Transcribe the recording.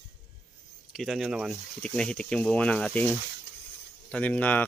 Kita nyo naman, hitik na hitik yung bunga ng ating tanim na.